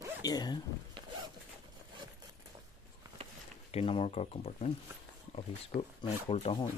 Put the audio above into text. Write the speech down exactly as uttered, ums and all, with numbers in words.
ये है तीन नंबर का कंपार्टमेंट। अभी इसको मैं खोलता हूँ।